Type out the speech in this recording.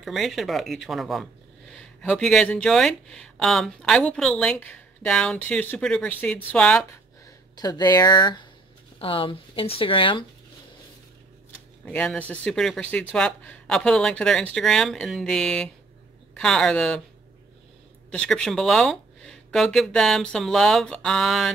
Information about each one of them. I hope you guys enjoyed. I will put a link down to Superduper Seed Swap to their Instagram. Again, this is Superduper Seed Swap. I'll put a link to their Instagram in the description below. Go give them some love on